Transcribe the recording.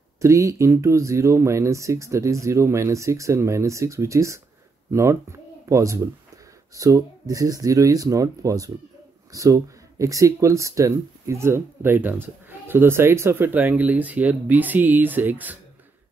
3 into 0 minus 6, that is 0 minus 6 and minus 6, which is not possible. So this is 0 is not possible. So x equals 10 is the right answer. So the sides of a triangle is here BC is x,